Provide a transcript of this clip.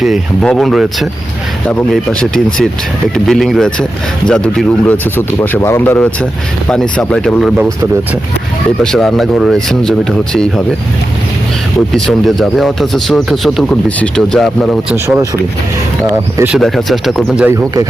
ভবন রয়েছে এবং এই পাশে টিন সিট একটি বিল্ডিং রয়েছে, যা দুটি রুম রয়েছে, চতুর্পাশে বারান্দা রয়েছে, পানির সাপ্লাই টেবিলের ব্যবস্থা রয়েছে, এই পাশে রান্নাঘর রয়েছে। জমিটা হচ্ছে এইভাবে ওই পিছন দিয়ে যাবে, অর্থাৎ চতুর্কোণ বিশিষ্ট, যা আপনারা হচ্ছেন সরাসরি এসে দেখার চেষ্টা করবেন। যাই হোক।